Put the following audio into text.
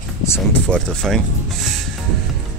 Sunt foarte fain.